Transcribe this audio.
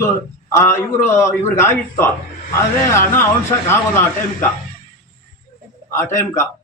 ಇವ್ರಿಗಾಗಿತ್ತು. ಆದರೆ ಹಣ ಅವನ್ಸಕ್ಕೆ ಆಗೋಲ್ಲ ಆ ಟೈಮ್ಕ.